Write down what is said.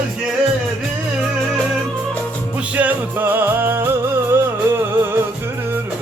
Yerim bu sevda öldürür.